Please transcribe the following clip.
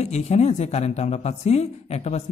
এইখানে যে কারেন্টটা আমরা পাচ্ছি, একটা পাচ্ছি।